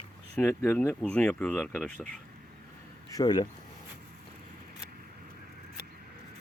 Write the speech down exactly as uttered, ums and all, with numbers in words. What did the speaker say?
Sünnetlerini uzun yapıyoruz arkadaşlar. Şöyle.